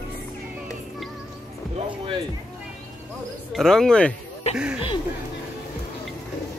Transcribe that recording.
Wrong way. Wrong way.